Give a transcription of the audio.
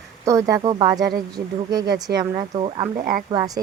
তো দেখো বাজারে ঢুকে গেছি আমরা। তো আমরা এক বাসে।